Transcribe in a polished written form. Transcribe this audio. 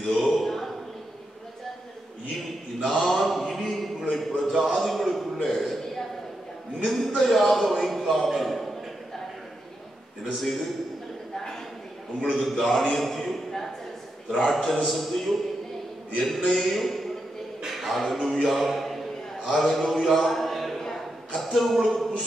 இதோ நான் இனி உங்களை புறஜாதிகளுக்குள்ளே நிந்தையாக வைக்காமல் என்ன செய்து உங்களுக்கு தானியத்தையும் திராட்சரசத்தையும் எண்ணெயையும். ஹல்லேலூயா, ஹல்லேலூயா. கர்த்தர் உங்களுக்கு.